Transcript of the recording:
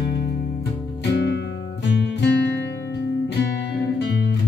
(no speech)